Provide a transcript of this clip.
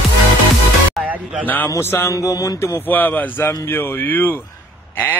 Na musango umuntu mufwaya ba Zambia uyu.